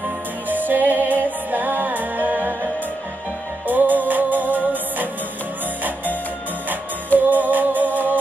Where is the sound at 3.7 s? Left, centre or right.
Right.